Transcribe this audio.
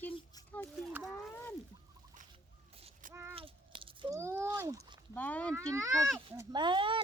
กินข้าวจีบ้าน โอ้ย บ้านกินข้าวจีบ้าน